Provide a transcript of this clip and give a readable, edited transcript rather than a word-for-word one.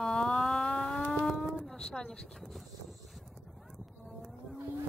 На шанишки.